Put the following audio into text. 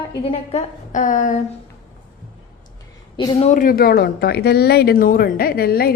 ഇതിനൊക്കെ 200 രൂപയോളം ഉണ്ട് കേട്ടോ. ഇതെല്ലാം 200 ഉണ്ട്. ഇതെല്ലാം.